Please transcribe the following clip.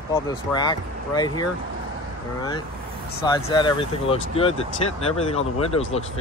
On this rack right here. All right. Besides that, everything looks good. The tint and everything on the windows looks